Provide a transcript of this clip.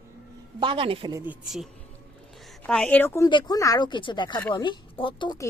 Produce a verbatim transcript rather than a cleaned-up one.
বাগানে ফেলে দিচ্ছি। তা এরকম দেখুন আরও কিছু দেখাবো আমি, কত।